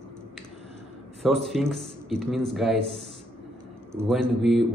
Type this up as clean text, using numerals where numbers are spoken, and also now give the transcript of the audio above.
First things, it means, guys, when we